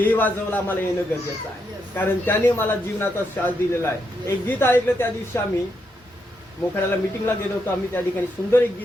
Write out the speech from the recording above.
देवाजवळ आम्हाला येणं गरजेचं आहे, कारण त्याने मला जीवनाचा श्वास दिलेला आहे. एक गीत ऐकलं त्या दिवशी, आम्ही मोखाड्याला मिटिंगला गेलो होतो. आम्ही त्या ठिकाणी सुंदर एक गीत.